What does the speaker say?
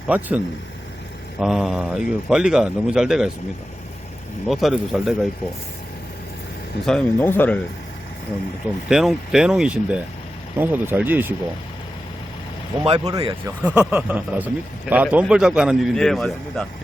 밭은 이게 관리가 너무 잘 돼가 있습니다. 노타리도 잘 돼가 있고, 사장님이 농사를 좀 대농이신데 농사도 잘 지으시고. 돈 많이 벌어야죠. 맞습니다. 다 돈 벌자고 하는 일인데. 예, 그죠? 맞습니다.